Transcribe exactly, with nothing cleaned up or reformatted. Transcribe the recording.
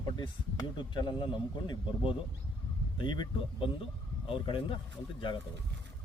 Properties YouTube ಚಾನಲ್ನ ನಂಬ್ಕೊಂಡು ನೀವು ಬರ್ಬೋದು. ದಯವಿಟ್ಟು ಬಂದು ಅವ್ರ ಕಡೆಯಿಂದ ಒಂದು ಜಾಗ ತಗೊಳ್ಳಿ.